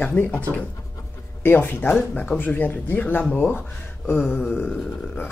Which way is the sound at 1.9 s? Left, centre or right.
Centre.